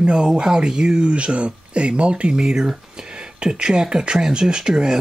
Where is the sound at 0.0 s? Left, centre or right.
Right.